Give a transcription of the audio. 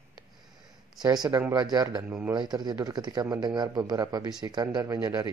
Saya sedang belajar dan memulai tertidur ketika mendengar beberapa bisikan dan menyadari.